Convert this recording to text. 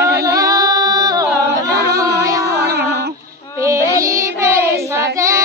फेरि फेरि।